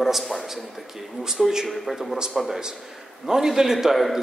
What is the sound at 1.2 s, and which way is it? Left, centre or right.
A man's voice, centre.